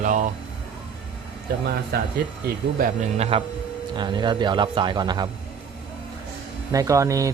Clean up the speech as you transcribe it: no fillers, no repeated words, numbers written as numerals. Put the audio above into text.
เรา จะมาสาธิตอีกรูปแบบหนึ่งนะครับนี่ก็เดี๋ยวรับสายก่อนนะครับ ในกรณี